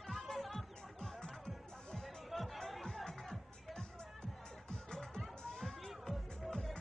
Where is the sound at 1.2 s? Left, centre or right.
Centre.